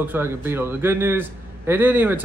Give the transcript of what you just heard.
Volkswagen Beetle. The good news, it didn't even